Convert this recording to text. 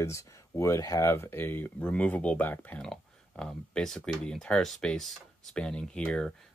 Would have a removable back panel. Basically, the entire space spanning here.